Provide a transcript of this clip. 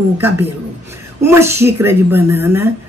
O cabelo. Uma xícara de banana.